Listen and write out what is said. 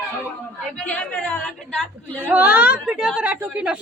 সব ভিডিও করে টুকি নষ্ট।